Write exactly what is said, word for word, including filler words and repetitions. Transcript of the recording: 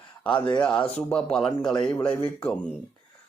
அது அசுப பலன்களை விளைவிக்கும்.